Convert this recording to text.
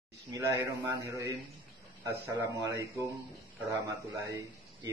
Bismillahirrahmanirrahim. Assalamualaikum warahmatullahi.